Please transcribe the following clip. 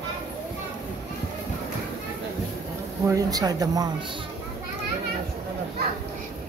We're inside the mosque.